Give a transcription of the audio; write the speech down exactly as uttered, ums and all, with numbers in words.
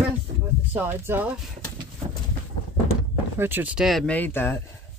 With the sides off. Richard's dad made that.